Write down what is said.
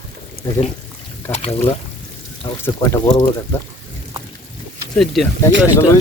দেখেন কাঁকড়াগুলো অবস্থা, কয়টা বড় বড় কাঁকড়া। চারটা।